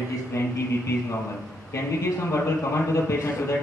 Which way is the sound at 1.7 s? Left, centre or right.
Left.